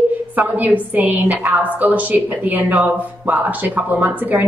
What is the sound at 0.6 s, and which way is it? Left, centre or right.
A woman's voice, right.